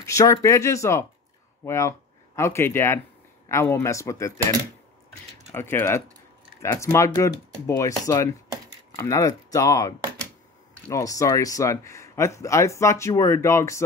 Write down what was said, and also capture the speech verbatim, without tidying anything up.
Sharp edges? Oh, well, okay, Dad. I won't mess with it then. Okay, that that's my good boy, son. I'm not a dog. Oh, sorry, son. I th- I thought you were a dog, son.